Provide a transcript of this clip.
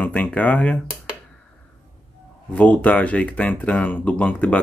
Não tem carga. Voltagem aí que está entrando do banco de